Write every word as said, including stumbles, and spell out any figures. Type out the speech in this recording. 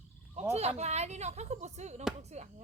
กกเสือกลายนี่เนาะเขาคือบ่ซื้อเนาะกกเสือก